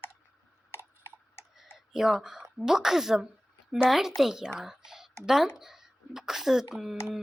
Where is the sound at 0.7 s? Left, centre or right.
Left.